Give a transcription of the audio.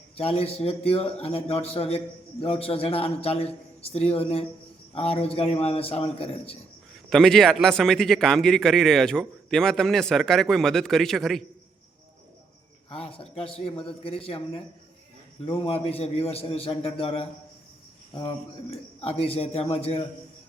40 વ્યક્તિઓ અને 150 જણા અને 40 સ્ત્રીઓને આ રોજગારીમાં અમે સામેલ કરેલ છે. તમે જે આટલા સમયથી જે કામગીરી કરી રહ્યા છો તેમાં તમને સરકારે કોઈ મદદ કરી છે ખરી? હા, સરકારશ્રીએ મદદ કરી છે. અમને લૂમ આપી છે, વીવર સર્વિસ સેન્ટર દ્વારા આપી છે, તેમજ.